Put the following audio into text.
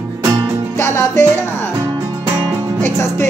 Calavera.